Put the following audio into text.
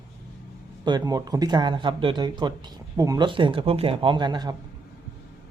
เปิดโหมดคนพิการนะครับ โดยกดปุ่มลดเสียงกับเพิ่มเสียงพร้อมกันนะครับ